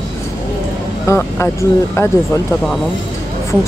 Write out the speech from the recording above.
1 à 2 volts apparemment.